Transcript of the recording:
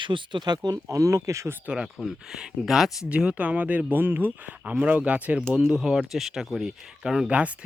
সুস্থ থাকুন, অন্যকে সুস্থ রাখুন। গাছ যেহেতু আমাদের বন্ধু, আমরাও গাছের বন্ধু হওয়ার চেষ্টা করি, কারণ গাছ।